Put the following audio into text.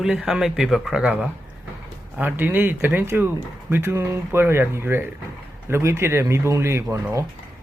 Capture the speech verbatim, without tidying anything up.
လေး handmade paper craft ကပါ။အာဒီနေ့သီတင်းကျွတ်မီးထွန်းပွဲတော်ရာသီအတွက်လုပ်ပေးဖြစ်တဲ့မီးပုံးလေးပေါ့နော်။